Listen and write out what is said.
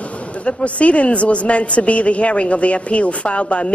The proceedings was meant to be the hearing of the appeal filed by